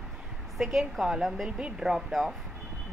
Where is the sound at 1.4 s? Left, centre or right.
Centre.